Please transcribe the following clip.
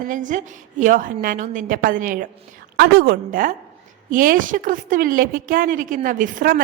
15, യോഹന്നാൻ 1:17. അതുകൊണ്ട് യേശുക്രിസ്തുവിൽ ലഭിക്കാനിരിക്കുന്ന വിശ്രമ.